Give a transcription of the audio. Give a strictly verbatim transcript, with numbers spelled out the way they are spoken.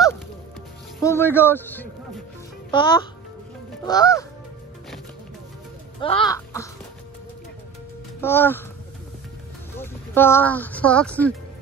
Oh my gosh. Ah. Ah. Ah. Ah. Ah. Socks.